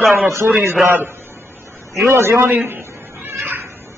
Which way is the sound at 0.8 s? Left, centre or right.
Right.